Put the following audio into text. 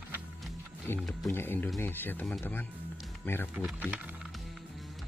Ini punya Indonesia teman-teman, merah putih.